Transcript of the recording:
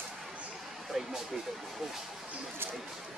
ត្រីមកពីទៅគោមានអី។